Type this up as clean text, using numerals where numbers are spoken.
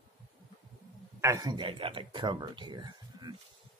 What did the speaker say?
I think I got it covered here.